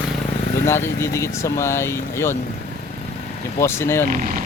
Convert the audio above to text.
Doon natin ididikit sa may, ayun, yung poste na yon.